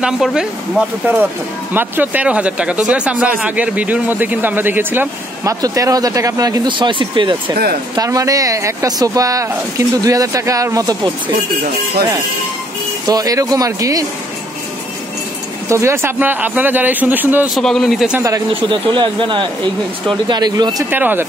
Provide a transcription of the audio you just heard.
দাম পড়বে মাত্র 13,000 টাকা। মাত্র 13,000 টাকা। তো ভিউয়ার্স, আমরা আগের ভিডিওর মধ্যে কিন্তু আমরা দেখেছিলাম মাত্র 13,000 টাকা আপনারা কিন্তু 6 সিট পেয়ে যাচ্ছেন। তার মানে একটা সোফা কিন্তু 2,000 টাকার মতো পড়ছে। হ্যাঁ, তো এরকম আর কি। তো ভিউয়ার্স, আপনারা যারা এই সুন্দর সুন্দর সোফাগুলো নিতে চান তারা কিন্তু সোজা চলে আসবেন এই স্টলটিতে। আর এগুলো হচ্ছে 13,000।